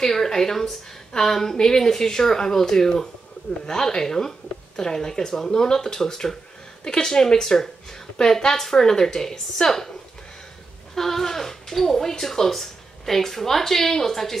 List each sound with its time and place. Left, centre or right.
0.0 s a woman's voice: centre
11.0 s speech: centre